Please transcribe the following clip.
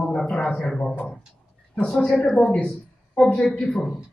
La tracé boppam. Te société boo gis, objectif am.